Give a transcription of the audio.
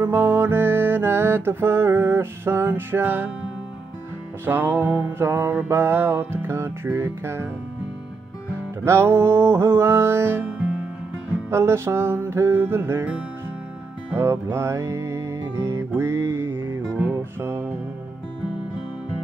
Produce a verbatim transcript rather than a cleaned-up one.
Morning at the first sunshine, my songs are about the country kind. To know who I am, I listen to the lyrics of Lainey Wilson.